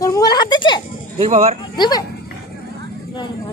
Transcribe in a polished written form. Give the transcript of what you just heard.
তোর মোবাইল হাত দিচ্ছে? দেখবো আবার। দেখবে।